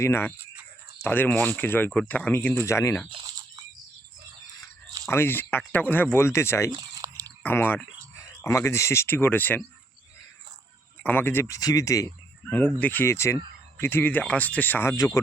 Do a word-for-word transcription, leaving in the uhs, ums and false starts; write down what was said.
না তাদের মনকে জয় করতে, আমি কিন্তু জানি না। আমি একটা কথা বলতে চাই, আমার আমাকে যে সৃষ্টি করেছেন, আমাকে যে পৃথিবীতে মুখ দেখিয়েছেন, পৃথিবীতে আসতে সাহায্য করে।